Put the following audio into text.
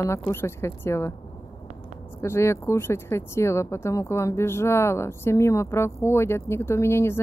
Она кушать хотела. Скажи, я кушать хотела, потому к вам бежала. Все мимо проходят, никто меня не